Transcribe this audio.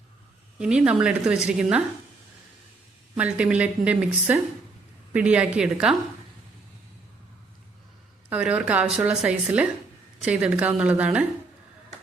ഇനി നമ്മൾ എടുത്തു വച്ചിരിക്കുന്ന മൾട്ടി മില്ലറ്റിന്റെ മിക്സ് പിടിയാക്കി എടുക്കാം. അവരവർക്ക് ആവശ്യമുള്ള സൈസിൽ ചെയ്തെടുക്കാവുന്നതാണ്.